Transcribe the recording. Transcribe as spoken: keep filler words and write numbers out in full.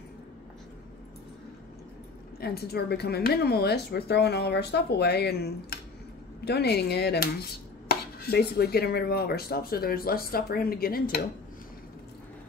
And since we're becoming minimalist, we're throwing all of our stuff away and donating it and basically getting rid of all of our stuff so there's less stuff for him to get into.